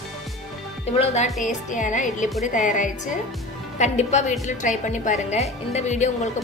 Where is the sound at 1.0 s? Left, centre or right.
Left.